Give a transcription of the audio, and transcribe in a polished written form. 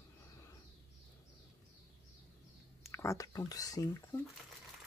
4.5.